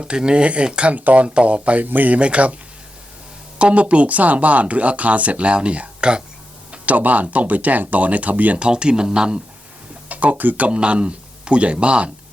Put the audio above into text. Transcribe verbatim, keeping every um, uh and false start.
ทีนี้ไอ้ขั้นตอนต่อไปมีไหมครับ ก็เมื่อปลูกสร้างบ้านหรืออาคารเสร็จแล้วเนี่ย ครับ เจ้าบ้านต้องไปแจ้งต่อในทะเบียนท้องที่นั้นๆ ก็คือกำนันผู้ใหญ่บ้าน